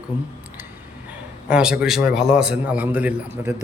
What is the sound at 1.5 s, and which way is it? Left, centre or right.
A man's voice, centre.